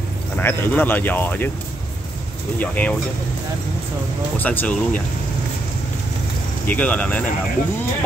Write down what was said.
Hồi nãy tưởng nó là giò chứ, tưởng giò heo chứ. Ủa xanh sườn luôn vậy. Vậy cái gọi là này là bún.